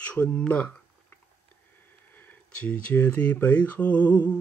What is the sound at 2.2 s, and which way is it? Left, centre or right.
Speech, left.